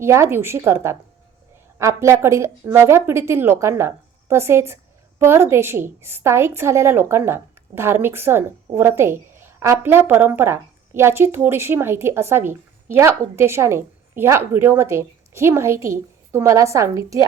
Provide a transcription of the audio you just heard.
या दिवशी करतात. आपल्याकडील नव्या पिढीतील लोकांना तसेच परदेशी स्थायिक झालेल्या लोकांना धार्मिक सण, व्रते, आपल्या परंपरा याची थोडीशी माहिती असावी या उद्देशाने ह्या व्हिडिओमध्ये ही माहिती तुम्हाला सांगितली.